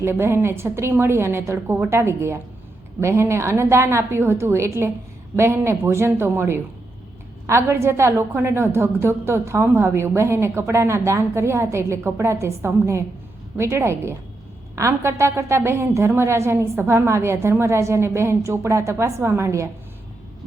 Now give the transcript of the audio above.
એટલે બહેનને છત્રી મળી અને તડકો વટાવી ગયા. બહેને અન્નદાન આપ્યું હતું એટલે બહેનને ભોજન તો મળ્યું. આગળ જતાં લોખંડનો ધગધગતો થંભ આવ્યો. બહેને કપડાના દાન કર્યા હતા એટલે કપડાં તે સ્તંભને વીંટળાઈ ગયા. આમ કરતાં કરતાં બહેન ધર્મરાજાની સભામાં આવ્યા. ધર્મરાજાને બહેન ચોપડા તપાસવા માંડ્યા.